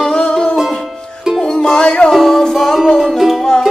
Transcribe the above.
O maior valor não há.